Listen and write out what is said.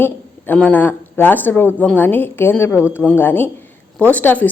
మన రాష్ట్ర ప్రభుత్వం కానీ కేంద్ర ప్రభుత్వం కానీ పోస్ట్ ఆఫీస్.